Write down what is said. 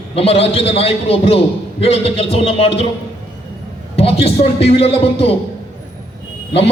ನಮ್ಮ ರಾಜ್ಯದ ನಾಯಕರು ಒಬ್ರು ಹೇಳುವಂತ ಕೆಲಸವನ್ನ ಮಾಡಿದ್ರು. ಪಾಕಿಸ್ತಾನ್ ಟಿವಿಲೆಲ್ಲ ಬಂತು. ನಮ್ಮ.